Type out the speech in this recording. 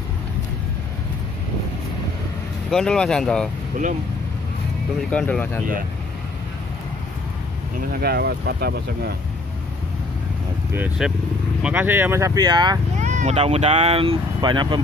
Digondol Mas Yanto? Belum. Belum digondol Mas Yanto. Iya. Ini Mas Angga, awas patah Mas Angga. Oke, sip. Makasih ya Mas Api ya. Mudah-mudahan banyak.